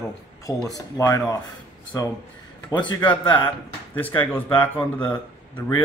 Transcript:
It'll pull this line off. So once you got that, this guy goes back onto the reel.